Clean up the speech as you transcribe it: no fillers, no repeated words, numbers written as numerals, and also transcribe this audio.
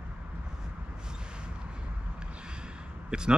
It's not